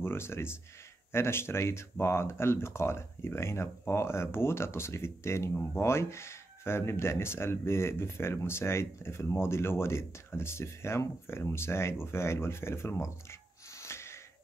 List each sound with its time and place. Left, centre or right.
0.0 s speech: left